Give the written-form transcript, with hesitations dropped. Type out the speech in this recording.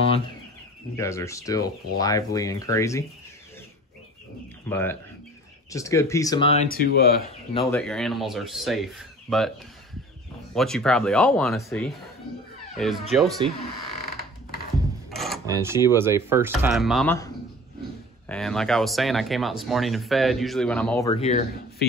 On. You guys are still lively and crazy, but just a good peace of mind to know that your animals are safe. But what you probably all want to see is Josie, and she was a first-time mama. And like I was saying, I came out this morning and fed. Usually when I'm over here feeding